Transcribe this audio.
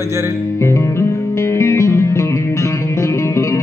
Jarel.